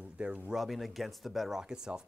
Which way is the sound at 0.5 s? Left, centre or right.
Centre.